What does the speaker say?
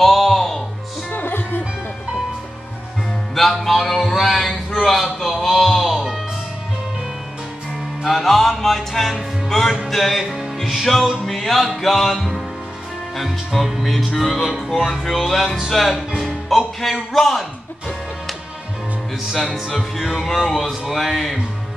Balls. That motto rang throughout the halls. And on my 10th birthday, he showed me a gun and took me to the cornfield and said, "Okay, run!" His sense of humor was lame.